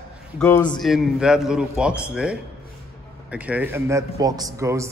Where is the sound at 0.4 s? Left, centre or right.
Centre.